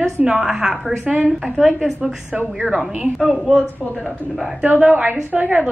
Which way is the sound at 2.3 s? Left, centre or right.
Right.